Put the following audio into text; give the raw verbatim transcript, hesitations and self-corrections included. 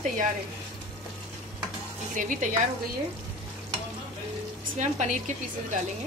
तैयार है, ग्रेवी तैयार हो गई है। इसमें हम पनीर के पीसेस डालेंगे।